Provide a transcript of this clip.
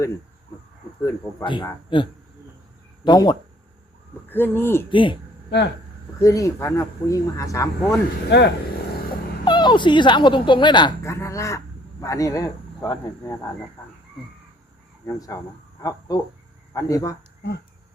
นเมื่อคืนผมฝันว่า เออ ต้องหมด เมื่อคืนนี้ นี่เออ เมื่อคืนนี้ฝันว่าผู้หญิงมาหาสามคน เออ โอ้ 43 ก็ตรงๆ เลยนะ กันนั่นละบ้านนี้เลยสอนให้แม่บ้านมาฟัง ยามเช้ามา เอ้า ตุ๊ ฝันดีป่ะ